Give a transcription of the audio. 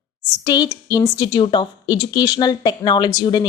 State institute of educational ടെക്നോളജിയുടെ.